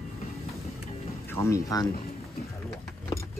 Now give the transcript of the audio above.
炒米饭。